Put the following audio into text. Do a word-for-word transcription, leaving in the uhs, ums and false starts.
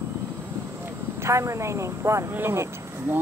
Time remaining one minute.